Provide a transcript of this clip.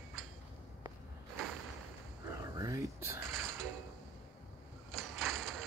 All right.